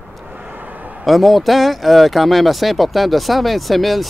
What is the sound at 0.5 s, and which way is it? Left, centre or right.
Vehicle, right.